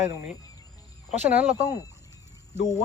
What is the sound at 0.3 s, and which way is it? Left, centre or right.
Cricket, centre.